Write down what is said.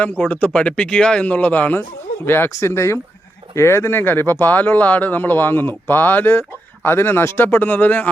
കൊടുത്ത് പഠിപ്പിക്കുക എന്നുള്ളതാണ് വാക്സിൻ്റെയും ഏതിനേയും കാര്യം. ഇപ്പോൾ പാലുള്ള ആട് നമ്മൾ വാങ്ങുന്നു, പാല് അതിന് നഷ്ടപ്പെടുന്നതിന്.